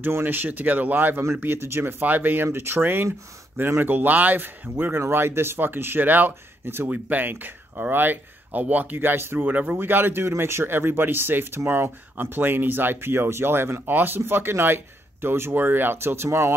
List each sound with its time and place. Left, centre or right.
0.0 s speech: right
6.9 s speech: right
9.5 s speech: right